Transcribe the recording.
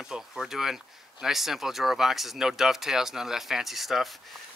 We're doing nice simple drawer boxes, no dovetails, none of that fancy stuff.